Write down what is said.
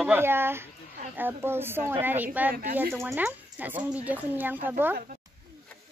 Ia Bolsongona re·baa bia dongana. Na·song video-ko niangpabo.